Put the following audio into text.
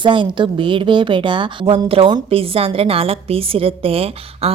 ಅಂತೂ ಬೇಡವೇ ಬೇಡ. ಒಂದು ರೌಂಡ್ ಪಿಜ್ಜಾ ಅಂದರೆ 4 ಪೀಸ್ ಇರುತ್ತೆ.